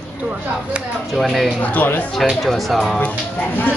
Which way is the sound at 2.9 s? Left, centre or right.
Left.